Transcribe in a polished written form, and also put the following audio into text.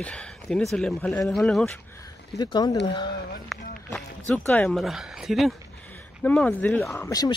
དེ་ནི་ཚོ་ལས་མ་ཧ་ལ་ཧ་ལ་ཧོར། དེ་དུས་གང་དེ་ལ་འཛུགས་དཀའ་ཡ་མ་ར། དེ་རིང་ནི་མ་ང་ཚོ་དེ་རིང་ལ་ཨ་མ་ཤི་མ།